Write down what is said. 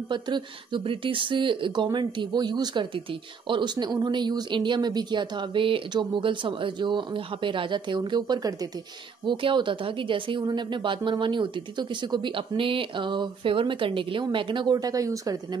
पत्र जो British government थी वो यूज़ करती थी और उसने उन्होंने यूज़ इंडिया में भी किया था। वे जो मुगल जो यहाँ पे राजा थे उनके ऊपर करते थे। वो क्या होता था कि जैसे ही उन्होंने अपने बात मनवानी होती थी तो किसी को भी अपने फेवर में करने के लिए वो मैग्ना कार्टा का यूज़ करते थे।